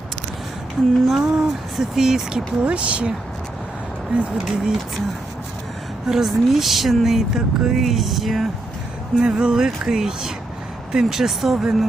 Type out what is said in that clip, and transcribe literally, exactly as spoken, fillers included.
На Софіївській площі, ось подивіться, розміщений такий невеликий тимчасовий.